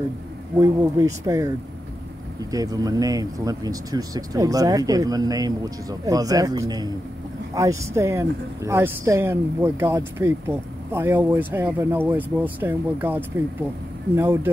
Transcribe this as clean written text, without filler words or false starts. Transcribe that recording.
We will be spared. He gave him a name, Philippians 2:6-11. He gave him a name which is above every name. I stand with God's people. I always have and always will stand with God's people. No.